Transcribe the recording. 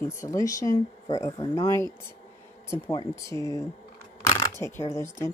Solution for overnight. It's important to take care of those